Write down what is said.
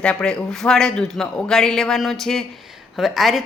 આપણે હુંફાળા દૂધમાં ઓગાળી લેવાનો છે. હવે આ રીતે.